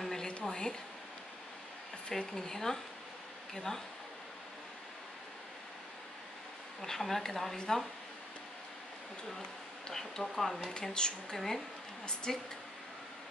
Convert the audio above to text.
عملته اهي، قفلت من هنا كده، والحمالة كده عريضة. تحطوها على المكان تشوفوه كمان الاستيك.